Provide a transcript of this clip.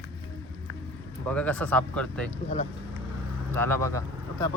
बघा कसं साफ करतंय. झाला. झाला बघा. आता.